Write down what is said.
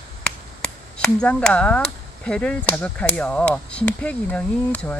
심장과 폐를 자극하여 심폐기능이 좋아.